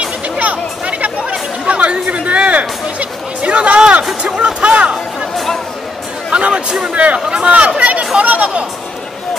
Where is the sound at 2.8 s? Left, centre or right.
Right.